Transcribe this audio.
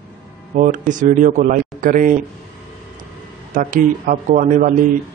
और इस वीडियो को लाइक करें ताकि आपको आने वाली।